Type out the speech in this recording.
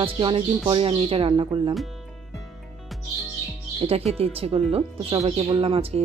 আজকে অনেকদিন পরে আমি এটা রান্না করলাম, এটা খেতে ইচ্ছে করলো, তো সবাইকে বললাম আজকে।